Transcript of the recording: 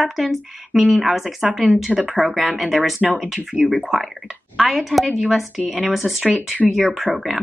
Acceptance, meaning I was accepted into the program and there was no interview required. I attended USD and it was a straight 2-year program.